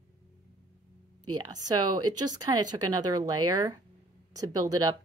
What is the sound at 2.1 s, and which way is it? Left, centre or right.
Speech, centre.